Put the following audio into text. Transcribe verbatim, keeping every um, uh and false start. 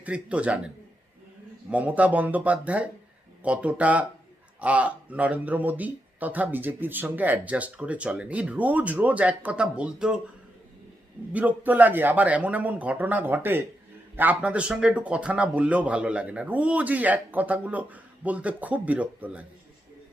নেতৃত্ব জানেন মমতা বন্দ্যোপাধ্যায় কতটা নরেন্দ্র মোদী তথা বিজেপির সঙ্গে অ্যাডজাস্ট করে চলেন। এই রোজ রোজ এক কথা বলতেও বিরক্ত লাগে, আবার এমন এমন ঘটনা ঘটে আপনাদের সঙ্গে একটু কথা না বললেও ভালো লাগে না। রোজ এই এক কথাগুলো বলতে খুব বিরক্ত লাগে।